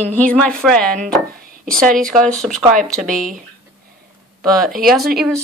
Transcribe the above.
He's my friend. He said he's going to subscribe to me, but he hasn't even.